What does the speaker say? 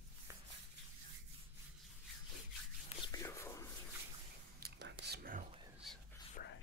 It's beautiful. That smell is fresh.